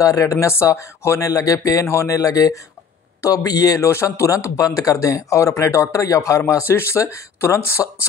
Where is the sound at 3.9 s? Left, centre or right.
Left.